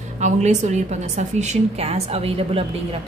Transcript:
அவங்களே சொல்லியிருப்பாங்க sufficient cash available அப்படிங்கிற.